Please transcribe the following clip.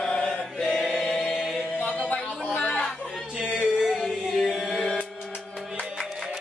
เหมาะกับวัยรุ่นมาก To you.